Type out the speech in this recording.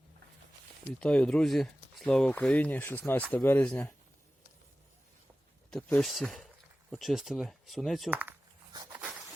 Вітаю, друзі! Слава Україні! 16 березня. В тепличці почистили суницю.